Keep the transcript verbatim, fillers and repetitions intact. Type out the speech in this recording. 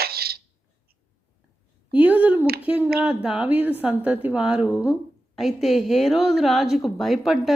యూదులు ముఖ్యంగా దావీదు సంతతి వారు అయితే హేరోదు రాజుకు భయపడ్డ.